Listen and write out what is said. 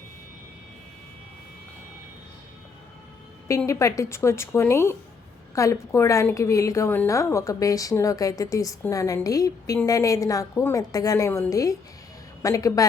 పిండి పట్టించుకొచ్చుకొని కలుపుకోవడానికి వీలుగా ఉన్న ఒక బేషన్లోకి అయితే తీసుకున్నానండి. పిండి అనేది నాకు మెత్తగానే ఉంది. మనకి.